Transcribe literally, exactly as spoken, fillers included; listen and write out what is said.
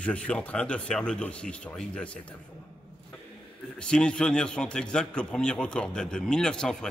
Je suis en train de faire le dossier historique de cet avion. Si mes souvenirs sont exacts, le premier record date de mille neuf cent soixante.